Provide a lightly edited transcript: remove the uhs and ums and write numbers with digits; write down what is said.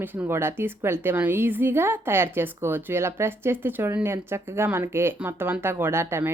Machine కూడా తీసుకువెళ్తే మనం ఈజీగా తయారు చేసుకోవచ్చు. ఇలా ప్రెస్ చేస్తే చూడండి ఎంత చక్కగా మనకి మొత్తం అంతా కూడా టమాటో.